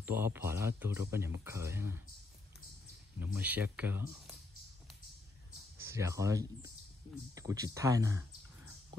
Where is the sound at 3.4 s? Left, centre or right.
Centre.